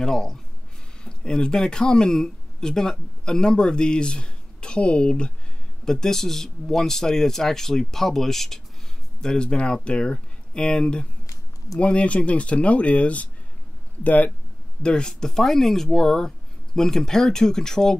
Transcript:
At all. And there's been a number of these told, but this is one study that's actually published that has been out there. And one of the interesting things to note is that the findings were, when compared to a control